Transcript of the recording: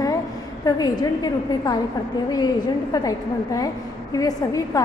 है तो एजेंट के रूप में कार्य करते हुए ये एजेंट का दायित्व बनता है कि वे सभी।